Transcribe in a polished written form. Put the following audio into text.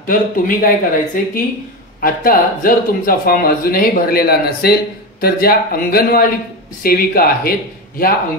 तर तुम्ही काय करायचंय की आता जर तुमचा फॉर्म अजूनही भरलेला नसेल तर ज्या अंगणवाडी सेविका आहेत ह्या.